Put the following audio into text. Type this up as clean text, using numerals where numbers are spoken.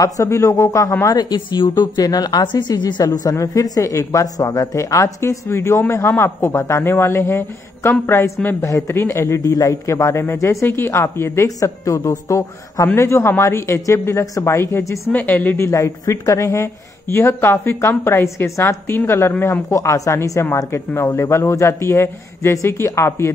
आप सभी लोगों का हमारे इस YouTube channel Ashish easy solution में फिर से एक बार स्वागत है। आज के इस वीडियो में हम आपको बताने वाले हैं कम प्राइस में बेहतरीन LED light के बारे में। जैसे कि आप ये देख सकते हो दोस्तों, हमने जो हमारी HF deluxe bike है जिसमें LED light fit करे हैं, यह काफी कम प्राइस के साथ 3 कलर में हमको आसानी से मार्केट में अवेलेबल हो जाती है। जैसे कि आप ये